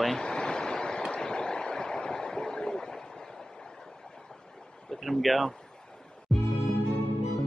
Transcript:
Look at him go.